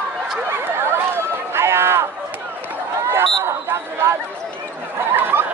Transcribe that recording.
哎呀，要到2加10分。